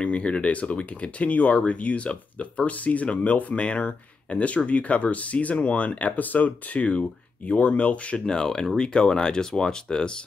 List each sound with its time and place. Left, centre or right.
0.0 s speech: left
8.3 s speech: centre